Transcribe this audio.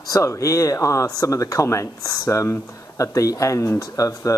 So here are some of the comments at the end of the